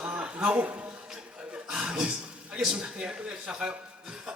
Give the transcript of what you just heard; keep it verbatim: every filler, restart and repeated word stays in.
아, 이거 하고. 아, 알겠습니다. 알겠습니다. 예, 자, 가요.